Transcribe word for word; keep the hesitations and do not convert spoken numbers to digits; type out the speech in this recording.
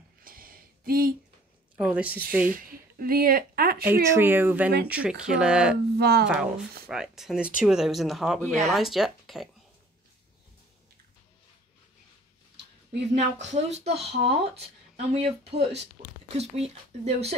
The Oh, this is the the atrioventricular valve. valve. Right, and there's two of those in the heart, we Yeah. realised, yeah, okay. We've now closed the heart and we have put, because we there was